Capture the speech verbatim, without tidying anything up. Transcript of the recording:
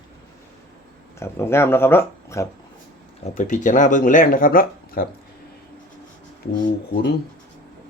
ครับงามๆเนาะครับเนาะครับ เอาไปพิจารณาเบิ่งมือแรกนะครับเนาะครับ ปูขุน